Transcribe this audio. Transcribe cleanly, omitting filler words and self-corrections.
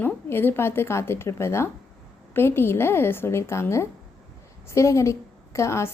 எதிர்பார்த்து காத்துட்ருப்பதா பேட்டியில் சொல்லியிருக்காங்க. சிறகடிக்க ஆசை.